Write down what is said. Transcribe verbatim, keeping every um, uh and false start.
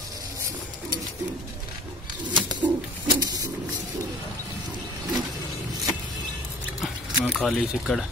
हाँ, खाली सिक्कड़।